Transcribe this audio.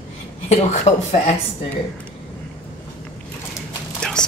It'll go faster. Don't.